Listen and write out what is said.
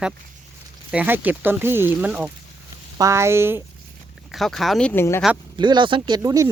ครับ แต่ให้เก็บต้นที่มันออก ปลาย ขาวๆนิดหนึ่งนะครับ หรือเราสังเกตดูนิด